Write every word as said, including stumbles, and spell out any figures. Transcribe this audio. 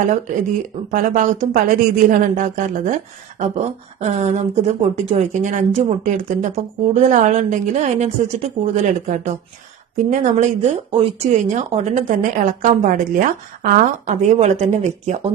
പല ഭാഗത്തും പല രീതിയിലാണ് ഉണ്ടാക്കാറുള്ളത്. അപ്പോൾ നമുക്കിത് പൊട്ടിച്ചൊഴിക്കാം. ഞാൻ അഞ്ച് മുട്ട എടുത്തിട്ടുണ്ട്. അപ്പം കൂടുതൽ ആളുണ്ടെങ്കിൽ അതിനനുസരിച്ചിട്ട് കൂടുതൽ എടുക്കാം കേട്ടോ. പിന്നെ നമ്മൾ ഇത് ഒഴിച്ചു കഴിഞ്ഞാൽ ഉടനെ തന്നെ ഇളക്കാൻ പാടില്ല, ആ അതേപോലെ തന്നെ വെക്കുക.